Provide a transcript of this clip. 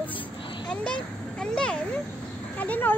And then.